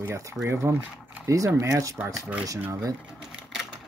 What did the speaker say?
We got three of them. These are Matchbox version of it.